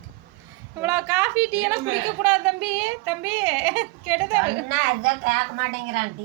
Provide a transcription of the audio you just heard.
இவ்வளோ coffee tea எல்லாம் குடிக்க கூடாது தம்பி, தம்பி கெடுதல். சொன்னா அதுதான் கேட்க மாட்டேங்கிறான்.